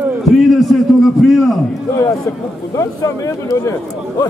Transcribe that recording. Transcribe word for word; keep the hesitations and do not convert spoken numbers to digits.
tridesetog aprila. Ja se kupu. Znaš sam Medulj od nje?